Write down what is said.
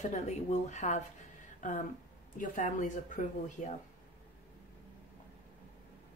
Definitely will have your family's approval here.